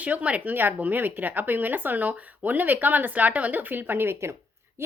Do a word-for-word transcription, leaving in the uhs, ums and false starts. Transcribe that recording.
சிவகுமார் எடுத்து வந்து யார் பொம்மையும் வைக்கிறார். அப்போ இவங்க என்ன சொல்லணும்? ஒன்று வைக்காம அந்த ஸ்லாட்டை வந்து ஃபில் பண்ணி வைக்கணும்.